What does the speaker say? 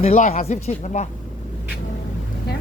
นี่150 ชิ้นแมันบ่